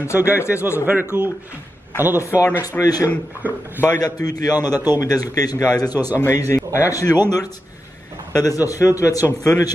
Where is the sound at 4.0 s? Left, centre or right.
Left.